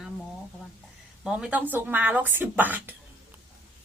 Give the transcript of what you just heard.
หมอเขาว่า หมอไม่ต้องส่งมาหรอก10 บาท